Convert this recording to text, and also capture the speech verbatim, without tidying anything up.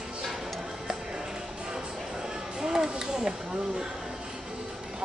I don't know if it's gonna go.